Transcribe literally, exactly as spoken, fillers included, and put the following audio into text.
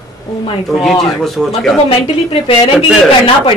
Oh my तो ये चीज़ वो सोच के मतलब वो मेंटली प्रिपेयर है कि ये करना।